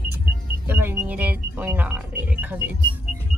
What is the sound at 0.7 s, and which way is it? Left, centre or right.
Speech, centre.